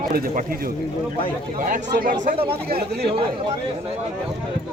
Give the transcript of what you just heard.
করেছে, পাঠিয়েছে ওকে। 100% বলে দিলেই হবে।